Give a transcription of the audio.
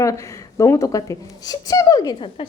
너무 똑같아. 17번 괜찮다.